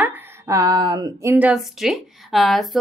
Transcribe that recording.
Industry. So.